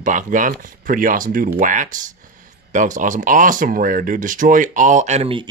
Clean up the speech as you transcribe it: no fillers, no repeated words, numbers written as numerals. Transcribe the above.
Bakugan. Pretty awesome, dude. Wax. That looks awesome. Awesome rare, dude. Destroy all enemy